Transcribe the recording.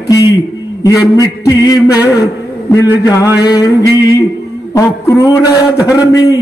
की ये मिट्टी में मिल जाएंगी और क्रूर अधर्मी।